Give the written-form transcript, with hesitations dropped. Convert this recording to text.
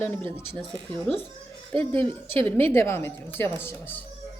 Biraz içine sokuyoruz ve çevirmeye devam ediyoruz yavaş yavaş.